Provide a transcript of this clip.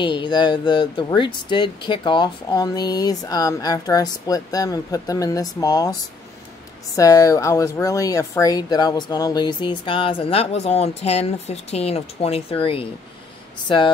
Though the roots did kick off on these after I split them and put them in this moss. So I was really afraid that I was going to lose these guys, and that was on 10/15 of 23. So